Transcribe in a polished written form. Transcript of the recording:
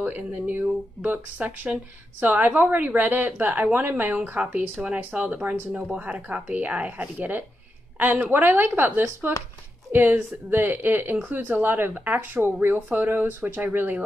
In the new books section. So I've already read it, but I wanted my own copy, so when I saw that Barnes & Noble had a copy, I had to get it. And what I like about this book is that it includes a lot of actual real photos, which I really